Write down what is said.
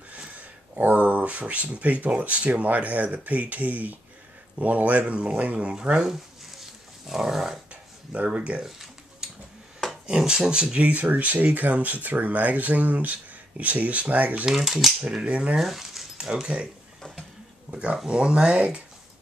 Or for some people that still might have the PT111 Millennium Pro. Alright, there we go. And since the G3C comes with three magazines, you see this mag is empty, put it in there. Okay, we got one mag.